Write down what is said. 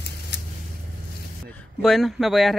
Bueno, me voy a